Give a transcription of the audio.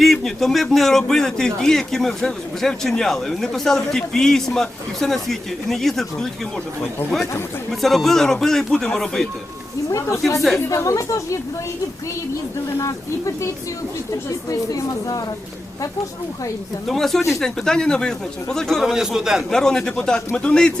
Потрібні, то ми б не робили тих дій, які ми вже вчиняли. Не писали б ті письма і все на світі, і не їздили б куди тільки можна було. Понимаєте? Ми це робили, робили і будемо робити. І ми теж От і все. їздимо, ми теж їздили, і в Київ їздили на акції, і петицію підписуємо зараз. Також рухаємося. Тому на сьогоднішній день питання не визначено. Позавчора мене був народний депутат Медуниця.